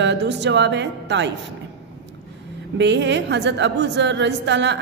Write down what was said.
दुरुस्त जवाब है ताइफ में। बे है, हज़रत अबू ज़र रज़ी।